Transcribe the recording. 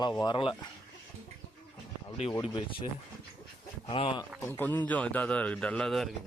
வரலை, அப்படியே ஓடி போயிடுச்சு. ஆனால் கொஞ்சம் இதாக தான் இருக்குது, டல்லாக தான் இருக்குது.